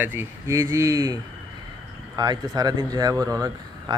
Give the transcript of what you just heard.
जी ये जी आज तो सारा दिन जो है वो रौनक।